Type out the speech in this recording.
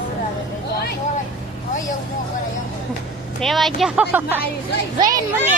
રેવા જાઓ. જઈને મમ્મી.